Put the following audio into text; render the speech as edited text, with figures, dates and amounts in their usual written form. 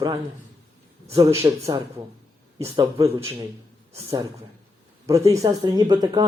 Зібрання, залишив церкву і став вилучений з церкви. Брати і сестри, ніби така.